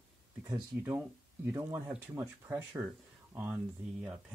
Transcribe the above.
Because you don't want to have too much pressure on the